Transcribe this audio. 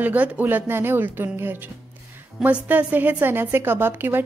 अलगद उलटण्याने उलटून घ्यायचे. मस्त असे हे चण्याचे कबाब किंवा